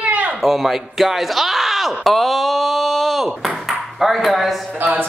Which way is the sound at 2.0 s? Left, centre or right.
Centre.